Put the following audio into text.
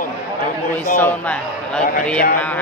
1-0បាទឥឡូវត្រៀមមក។